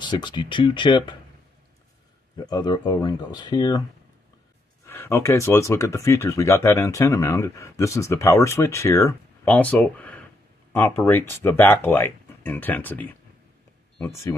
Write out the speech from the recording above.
62 chip. The other O-ring goes here. Okay, so let's look at the features. We got that antenna mounted. This is the power switch here. Also operates the backlight intensity. Let's see.